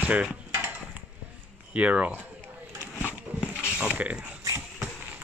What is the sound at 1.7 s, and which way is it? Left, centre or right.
Speech, right.